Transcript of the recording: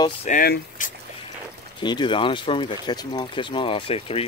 And can you do the honors for me? The catch 'em all, catch 'em all. I'll say 3.